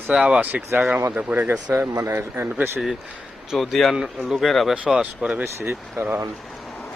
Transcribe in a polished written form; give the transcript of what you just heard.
আবাসিক জায়গার মধ্যে পড়ে গেছে, মানে বেশি চৌদিয়ান লোকেরা বসবাস করে বেশি, কারণ।